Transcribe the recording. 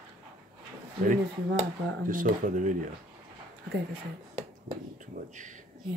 Ready? I mean, if you want, but I'm Just so for the video. Okay, that's it. Ooh, too much. Yeah.